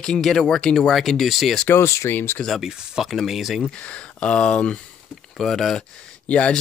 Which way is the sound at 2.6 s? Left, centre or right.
Centre.